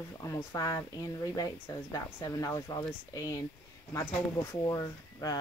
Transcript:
almost 5 in rebate, so it's about $7 for all this. And my total before